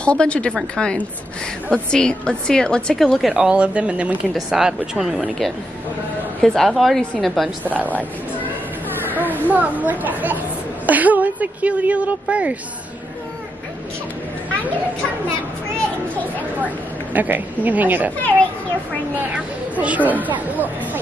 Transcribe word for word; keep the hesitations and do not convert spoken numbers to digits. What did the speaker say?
Whole bunch of different kinds. Let's see. Let's see it. Let's take a look at all of them and then we can decide which one we want to get. Because I've already seen a bunch that I liked. Oh, Mom, look at this. Oh, it's a cute little purse. I'm gonna come back for it in case I want it. Okay, you can hang it up. Put it right here for now. Sure. It looks like.